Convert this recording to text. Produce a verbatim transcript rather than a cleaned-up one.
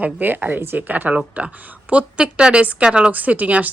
থাকবে। আর এই যে ক্যাটালগটা, প্রত্যেকটা dress catalogue setting আসছে।